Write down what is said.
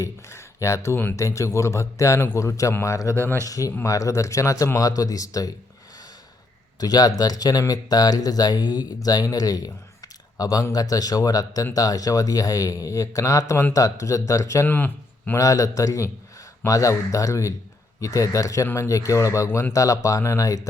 यातून त्यांची गुरुभक्ती आणि गुरुच्या मार्गदर्शनाचं महत्त्व दिसतंय. तुझ्या दर्शन मी तारील जाईन रे. अभंगाचा शेवट अत्यंत आशावादी आहे. एकनाथ म्हणतात, तुझं दर्शन मिळालं तरी माझा उद्धार होईल. इथे दर्शन म्हणजे केवळ भगवंताला पाहणं नाही.